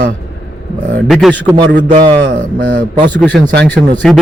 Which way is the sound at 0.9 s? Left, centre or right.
Centre.